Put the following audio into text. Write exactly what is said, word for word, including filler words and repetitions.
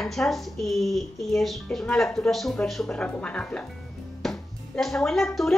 I, i és, és una lectura super, super recomanable. La següent lectura.